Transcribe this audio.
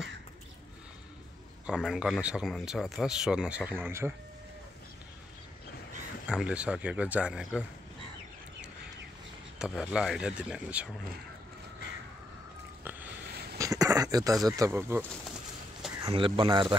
Comment गर्न सक्नुहुन्छ अथवा सोध्न सक्नुहुन्छ। हामीले सकेको जानेको तपाईहरुलाई आइडिया दिने छौँ। यता चाहिँ तपाईँको हामीले बनाएर।